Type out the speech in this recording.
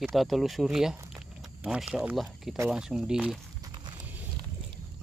Kita telusuri ya. Masya Allah, kita langsung di.